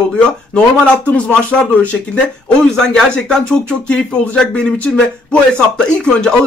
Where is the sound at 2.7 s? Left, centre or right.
Centre.